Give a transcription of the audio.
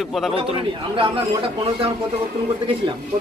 পতাকা উত্তোলন। আমরা 9:15-তে আমরা পতাকা উত্তোলন করতে গেছিলাম।